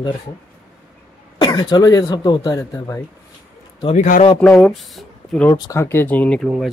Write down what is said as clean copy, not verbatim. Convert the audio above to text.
अंदर से। चलो ये सब तो होता रहता है भाई। तो अभी खा रहा हूँ अपना ओट्स, फिर ओट्स खा के निकलूँगा।